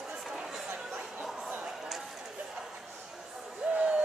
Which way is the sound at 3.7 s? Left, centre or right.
Right.